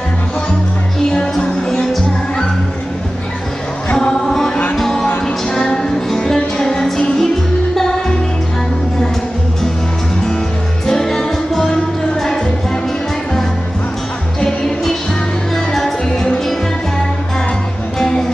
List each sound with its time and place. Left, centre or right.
1.1 s music: centre
4.7 s music: centre
10.9 s music: centre
14.4 s music: centre
17.9 s music: centre